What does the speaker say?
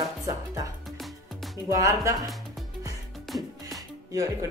Imbarazzata. Mi guarda. Io ricordo.